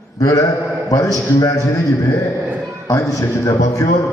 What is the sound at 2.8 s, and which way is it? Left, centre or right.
A man's voice, left.